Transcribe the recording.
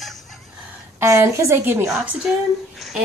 And because they give me oxygen.